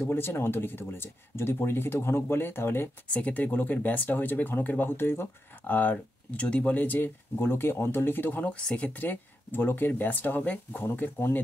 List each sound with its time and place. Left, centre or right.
0.1 s speech: left
3.1 s speech: left